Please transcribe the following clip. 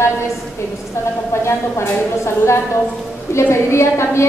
Que nos están acompañando para irlos saludando. Y le pediría también